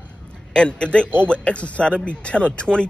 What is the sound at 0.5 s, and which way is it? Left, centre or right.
A man's voice, left.